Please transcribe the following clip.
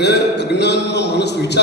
અજ્ઞાનમાં માણસ વિચાર.